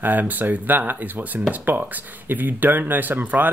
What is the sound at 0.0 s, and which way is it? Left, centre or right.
Speech, right.